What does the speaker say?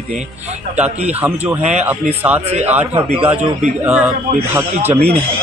दें, ताकि हम जो हैं अपनी 7 से 8 बीघा जो विभाग की ज़मीन है।